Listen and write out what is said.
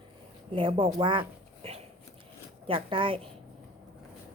แล้วบอกว่า อยากได้